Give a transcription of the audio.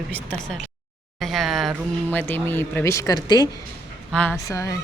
24 तासात ह्या रूममध्ये मी प्रवेश करते. हा असा.